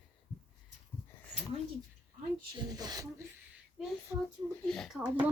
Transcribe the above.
Hangi şeyini baksam? Benim saatim bu değil ki ablam.